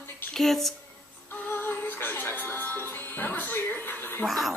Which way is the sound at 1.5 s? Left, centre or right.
Left.